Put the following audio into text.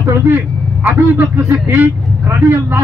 பொழுது அபூபக்கர் சித்திக் ரலியல்லாஹு.